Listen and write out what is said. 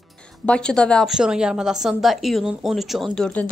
Bakıda və Abşeron yarımadasında iyunun 13-ü 14-ündə.